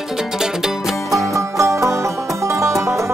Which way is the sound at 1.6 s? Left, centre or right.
Right.